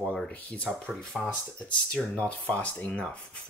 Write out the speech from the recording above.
Boiler, it heats up pretty fast. It's still not fast enough.